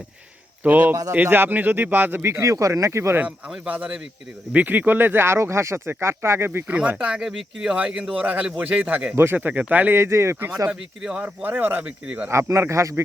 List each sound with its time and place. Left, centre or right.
0.6 s a man's voice: right
2.2 s speech: right
3.2 s a man's voice: right
6.7 s a man's voice: right
6.9 s speech: centre
8.1 s a man's voice: right
9.1 s speech: right
9.5 s a man's voice: right
9.9 s speech: right
10.7 s speech: centre
11.4 s speech: right
11.8 s speech: right
12.3 s a man's voice: right